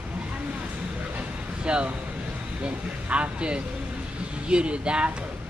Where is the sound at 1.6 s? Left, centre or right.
Right.